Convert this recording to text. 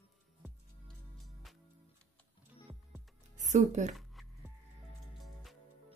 Супер.